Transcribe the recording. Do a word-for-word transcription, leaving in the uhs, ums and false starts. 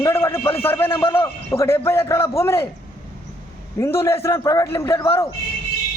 ఉన్నటువంటి పల్లి సర్వే నెంబర్లో ఒక డెబ్బై ఎకరాల భూమిని హిందూ national private limited వారు.